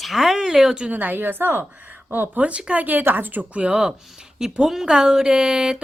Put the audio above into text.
잘 내어주는 아이여서 번식하기에도 아주 좋고요. 이 봄, 가을에.